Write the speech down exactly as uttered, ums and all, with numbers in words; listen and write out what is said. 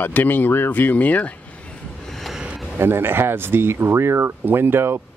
A dimming rear view mirror. And then it has the rear window.